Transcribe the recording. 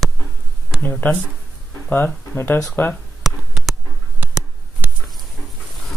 Newton per meter square.